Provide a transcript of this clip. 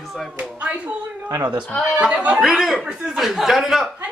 Disciple. I totally know. I know this one. Oh. Redo! Paper, scissors. Down and up.